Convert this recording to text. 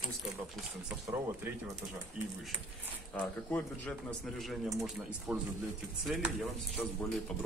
Спуска, допустим, со второго, третьего этажа и выше. Какое бюджетное снаряжение можно использовать для этих целей, я вам сейчас более подробно.